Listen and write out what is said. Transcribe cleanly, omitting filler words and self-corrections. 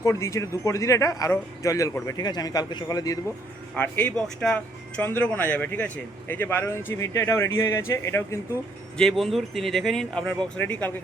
Coat দিয়েছি, এটা দু কোট দিলে এটা আরও জল জল করবে, ঠিক আছে। আমি কালকে সকালে দিয়ে দেবো। আর এই বক্সটা চন্দ্রকোনা যাবে, ঠিক আছে। এই যে 12 ইঞ্চি মিটটা, এটাও রেডি হয়ে গেছে। এটাও কিন্তু যেই বন্ধুর তিনি দেখে নিন, আপনার বক্স রেডি কালকে।